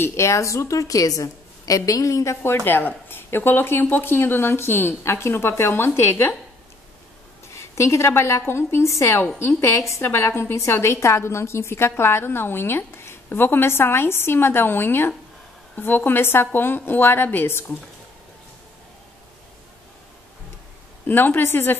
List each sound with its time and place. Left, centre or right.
0.0 s a woman's voice: left
2.4 s a woman's voice: left
7.5 s a woman's voice: left
21.1 s a woman's voice: left